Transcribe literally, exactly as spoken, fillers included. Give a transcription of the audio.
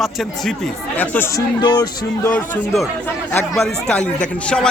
পাচ্ছেন three piece, এত সুন্দর সুন্দর সুন্দর, একবার স্টাইলিশ। দেখেন সবাই।